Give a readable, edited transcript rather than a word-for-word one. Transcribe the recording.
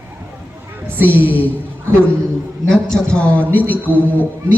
4. คุณณัชธรนิติกู